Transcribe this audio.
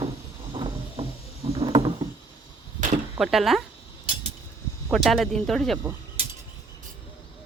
కొట్టాలా? కొట్టాలా దీంతో చెప్పు.